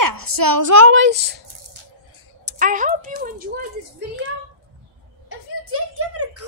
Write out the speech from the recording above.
Yeah, so as always, I hope you enjoyed this video. If you did, give it a